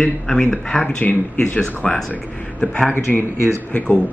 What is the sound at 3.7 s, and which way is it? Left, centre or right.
Speech, left.